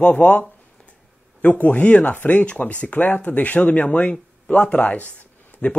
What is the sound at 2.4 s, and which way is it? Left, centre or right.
Speech, left.